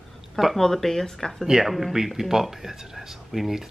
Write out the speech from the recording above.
Apart from all the beer scattered everywhere. We bought beer today, so we needed